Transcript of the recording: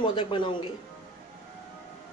मोदक बनाऊंगी।